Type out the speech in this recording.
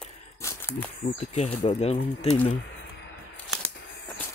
De fruta aqui ao redor dela, mas não tem não.